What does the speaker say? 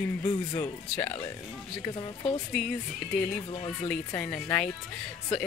Boozled challenge, because I'm gonna post these daily vlogs later in the night. So